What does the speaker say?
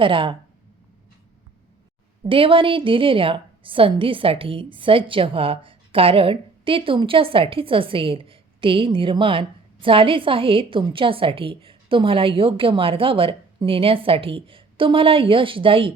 करा. देवाने दिलेल्या संधीसाठी सज्ज व्हा, कारण ते तुमच्यासाठीच असेल. ते निर्माण झालेच आहे तुमच्यासाठी, तुम्हाला योग्य मार्गावर नेण्यासाठी, तुम्हाला यशदायी.